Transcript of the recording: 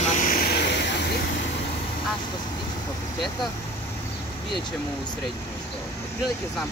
A što se tiče fakulteta, vidjet ćemo u srednjoj školi. Otprilike znam.